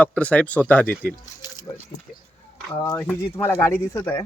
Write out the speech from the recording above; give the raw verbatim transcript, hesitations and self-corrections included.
Doctor साहेब स्वतः देतील. बरं, ठीक आहे. अं, ही जी तुम्हाला गाडी दिसत आहे.